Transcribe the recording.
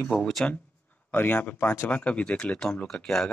बहुवचन। और यहाँ पे पांचवा का भी देख लेते हैं हम लोग का क्या आएगा।